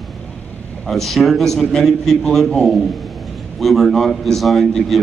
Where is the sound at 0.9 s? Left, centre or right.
Centre.